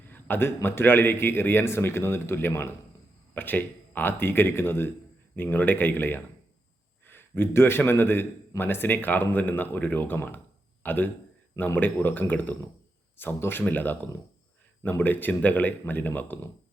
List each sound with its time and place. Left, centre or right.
0.1 s a man's voice: left